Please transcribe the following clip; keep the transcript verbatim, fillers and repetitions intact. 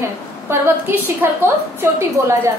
हैं। पर्वत की शिखर को चोटी बोला जाता है।